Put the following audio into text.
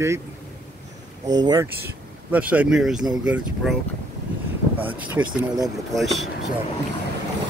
Shape. All works. Left side mirror is no good. It's broke. It's twisting all over the place. So.